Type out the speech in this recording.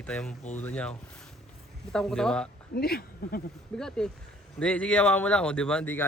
Kita yung puno niya, oh. Di Bitawan ko to? ba? Hindi. Bigat eh. Hindi, sige, hawakan mo lang, oh, di ba? Hindi.